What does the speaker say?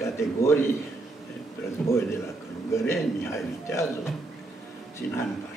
Categorii, Războiul de la Călugăreni, Mihai Viteazu, Sinan.